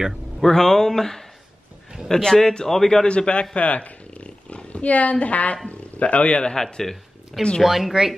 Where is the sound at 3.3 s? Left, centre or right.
Left.